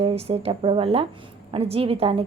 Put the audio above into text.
చేసేటప్పుడు వల్ల మన జీవితానికి.